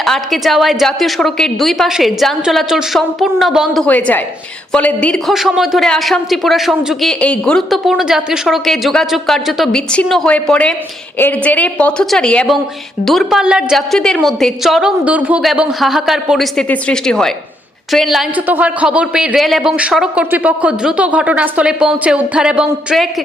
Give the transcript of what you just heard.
আটকে যাওয়ায় জাতীয় সড়কের দুই পাশে যান চলাচল সম্পূর্ণ বন্ধ হয়ে যায়। ফলে দীর্ঘ সময় ধরে আসাম ত্রিপুরা সংযোগী এই গুরুত্বপূর্ণ জাতীয় সড়কে যোগাযোগ কার্যত বিচ্ছিন্ন হয়ে পড়ে। এর জেরে পথচারী এবং দূরপাল্লার যাত্রীদের মধ্যে চরম দুর্ভোগ এবং হাহাকার পরিস্থিতি সৃষ্টি হয়। ট্রেন লাইনচ্যুত হওয়ার খবর পেয়ে রেল এবং সড়ক কর্তৃপক্ষ দ্রুত ঘটনাস্থলে পৌঁছে উদ্ধার এবং ট্রেক।